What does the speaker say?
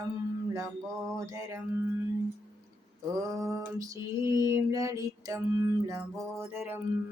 லம்போதரம். ஓம் ஸ்ரீம் லலிதம் லம்போதரம்.